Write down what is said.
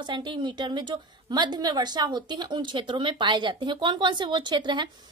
Centimetre में जो मध्य में वर्षा होती है उन क्षेत्रों में पाए जाते हैं। कौन कौन से वो क्षेत्र हैं?